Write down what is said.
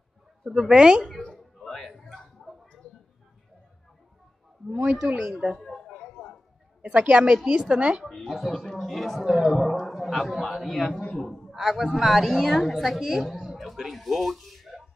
Tudo bem? Muito linda. Essa aqui é a ametista, né? Isso, ametista. Água marinha. Águas marinha. Essa aqui? É o Green Gold.